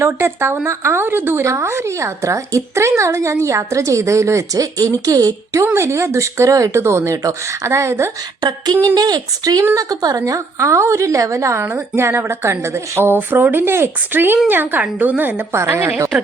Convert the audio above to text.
എത്താവുന്ന ആ ഒരു ദൂരം, ആ ഒരു യാത്ര ഇത്രയും നാൾ ഞാൻ യാത്ര ചെയ്തതിൽ വെച്ച് എനിക്ക് ഏറ്റവും വലിയ ദുഷ്കരമായിട്ട് തോന്നി കേട്ടോ. അതായത് ട്രക്കിങ്ങിന്റെ എക്സ്ട്രീം എന്നൊക്കെ പറഞ്ഞ ആ ഒരു ലെവലാണ് ഞാൻ അവിടെ കണ്ടത്. ഓഫ് റോഡിന്റെ എക്സ്ട്രീം ഞാൻ കണ്ടു എന്ന് തന്നെ പറയാം.